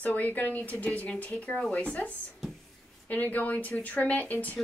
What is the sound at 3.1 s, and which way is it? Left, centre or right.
Speech, left.